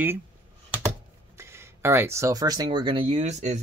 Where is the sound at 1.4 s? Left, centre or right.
Centre.